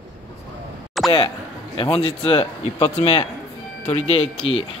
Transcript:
で、本日一発目、取手駅。